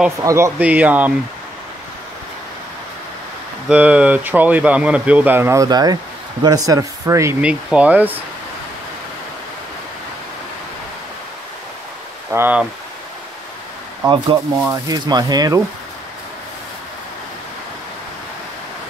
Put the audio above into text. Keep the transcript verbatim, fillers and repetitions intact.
I got the um, the trolley, but I'm going to build that another day. I've got a set of three M I G pliers. Um, I've got my, here's my handle.